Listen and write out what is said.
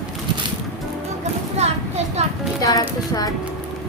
এটা আর একটা শার্ট।